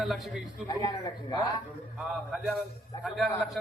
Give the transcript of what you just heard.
లక్ష్మి ఇస్తున్నారు. కళ్యాణ లక్ష్మి. కళ్యాణ లక్ష్మి.